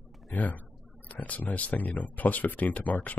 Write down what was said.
Yeah, that's a nice thing, you know, plus 15 to marksman.